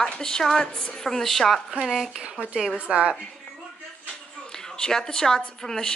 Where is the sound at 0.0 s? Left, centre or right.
Centre.